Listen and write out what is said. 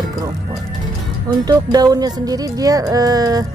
Bergerombol. Untuk daunnya sendiri dia